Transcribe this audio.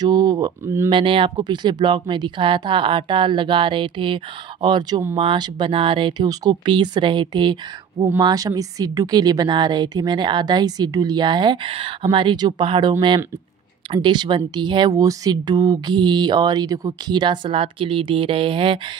जो मैंने आपको पिछले ब्लॉग में दिखाया था, आटा लगा रहे थे और जो माश बना रहे थे उसको पीस रहे थे। वो माश हम इस सिड्डू के लिए बना रहे थे। मैंने आधा ही सिड्डू लिया है। हमारी जो पहाड़ों में डिश बनती है वो सिड्डू, घी और ये देखो खीरा सलाद के लिए दे रहे हैं।